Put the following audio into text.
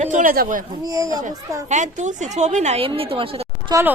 চলে যাবো এখন। হ্যাঁ তুলছি, ছবি না এমনি তোমার সাথে। চলো।